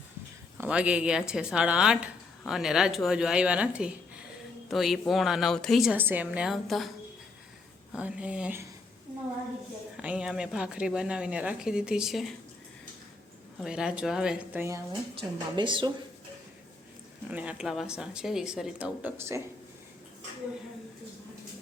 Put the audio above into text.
વાગી ગયા છે 8:30 અને રાજુ હજુ આવ્યા નથી, તો એ 8:45 થઈ જશે એમને આવતા. અને અહીંયા અમે ભાખરી બનાવીને રાખી દીધી છે. હવે રાજુ આવે તો અહીંયા હું જમવા બેસું અને આટલા વાસણ છે એ સરિતા ઉટકશે.